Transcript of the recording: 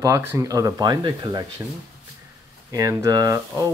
Unboxing of the binder collection, and oh.